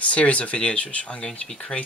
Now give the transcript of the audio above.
Series of videos which I'm going to be creating.